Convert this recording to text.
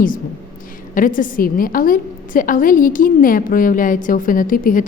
Рецесивний алель – це алель, який не проявляється у фенотипі.